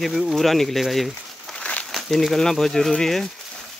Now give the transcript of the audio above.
ये भी पूरा निकलेगा, ये निकलना बहुत ज़रूरी है।